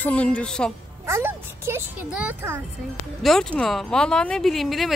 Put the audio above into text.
Sonuncusu. Anne keşke 4 alsaydı. 4 mü? Vallahi ne bileyim, bilemedim.